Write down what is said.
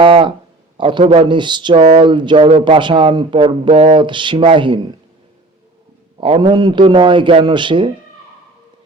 অথবা নিশ্চল জড়পাষাণ পর্বত সীমাহীন, অনন্ত নয় কেন সে?